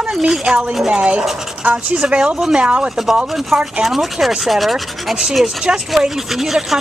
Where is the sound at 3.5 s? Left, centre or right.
Centre.